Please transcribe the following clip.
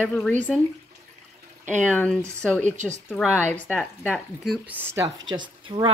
Reason. And so it just thrives. That goop stuff just thrives.